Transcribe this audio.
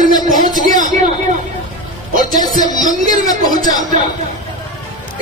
में पहुंच गया और जैसे मंदिर में पहुंचा।